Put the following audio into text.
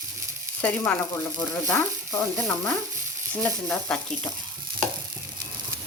செரிமானம் உள்ள பொருள் தான். இப்போ வந்து நம்ம சின்ன சின்னதாக தட்டிட்டோம்.